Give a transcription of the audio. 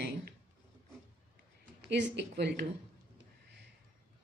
Is equal to.